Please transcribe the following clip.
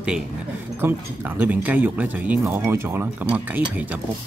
訂嘅。咁嗱，裏邊雞肉咧就已經攞開咗啦，咁啊雞皮就剝。